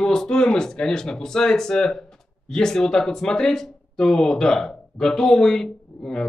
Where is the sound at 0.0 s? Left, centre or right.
Centre.